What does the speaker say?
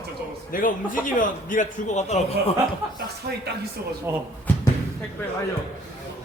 내가 움직이면 네가 죽어 같더라고. 딱 사이 딱 있어가지고. 택배 완료.